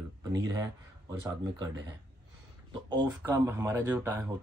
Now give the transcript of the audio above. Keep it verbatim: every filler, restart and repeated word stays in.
पनीर है और साथ में कर्ड है। तो ऑफ का हमारा जो टाइम होता।